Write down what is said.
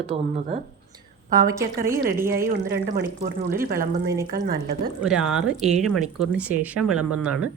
തോന്നുന്നത്. പാവയ്ക്കക്കറി റെഡിയായി 1-2 മണിക്കൂറിനുള്ളിൽ വിളമ്പുന്നതിനേക്കാൾ നല്ലത് ഒരു 6-7 മണിക്കൂറിന് ശേഷം വിളമ്പുന്നതാണ്.